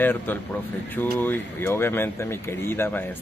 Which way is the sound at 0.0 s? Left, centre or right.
Centre.